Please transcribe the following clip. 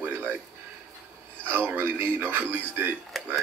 With it, like, I don't really need no release date. Like,